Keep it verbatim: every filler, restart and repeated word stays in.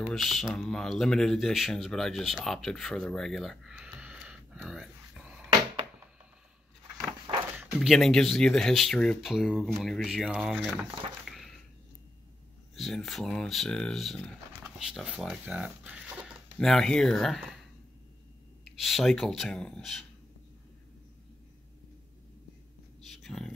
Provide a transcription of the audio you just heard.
There was some uh, limited editions, but I just opted for the regular. All right. The beginning gives you the history of Ploog when he was young and his influences and stuff like that. Now here, Cycle Tunes. It's kind of